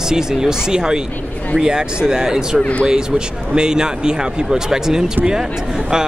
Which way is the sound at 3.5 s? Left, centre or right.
Centre.